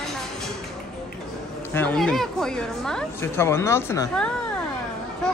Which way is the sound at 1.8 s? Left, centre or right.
Centre.